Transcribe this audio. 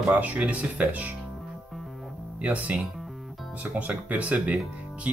Baixo e ele se fecha. E assim você consegue perceber que